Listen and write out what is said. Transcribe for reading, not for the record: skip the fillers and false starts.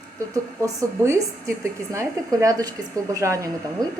Тобто особисті такі, знаєте, колядочки з побажаннями там вийти.